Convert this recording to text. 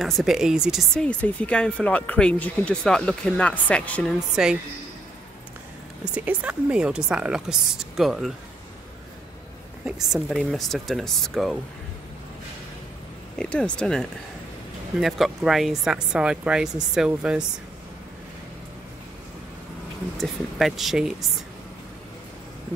That's a bit easy to see. So if you're going for like creams, you can just like look in that section and see. See, is that me or does that look like a skull? I think somebody must have done a skull. It does, doesn't it? And they've got greys that side, greys and silvers. And different bed sheets.